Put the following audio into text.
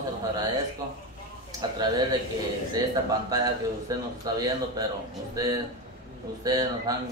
Se los agradezco a través de esta pantalla que usted nos está viendo, pero ustedes nos han.